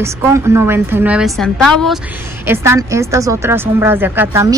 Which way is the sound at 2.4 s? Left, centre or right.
Centre.